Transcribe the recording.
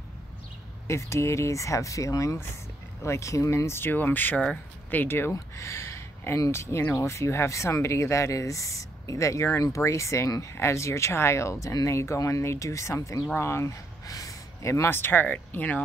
If deities have feelings like humans do, I'm sure they do. And, you know, if you have somebody that you're embracing as your child and they go and they do something wrong, it must hurt, you know.